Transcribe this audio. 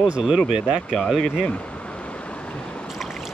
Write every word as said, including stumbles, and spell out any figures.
A little bit, that guy, look at him.